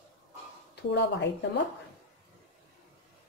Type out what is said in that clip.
थोड़ा वाइट नमक।